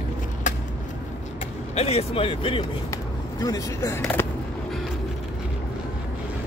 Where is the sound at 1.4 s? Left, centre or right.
Left; by 4.2 s centre.